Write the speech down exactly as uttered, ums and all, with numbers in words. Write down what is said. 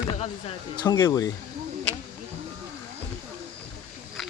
청개구리.